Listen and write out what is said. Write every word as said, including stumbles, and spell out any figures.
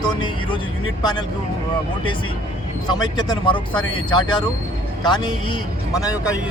ఈరోజు యూనిట్ ప్యానెల్కు ఓటేసి సమైక్యతను మరొకసారి చాటారు. కానీ ఈ మన యొక్క ఈ.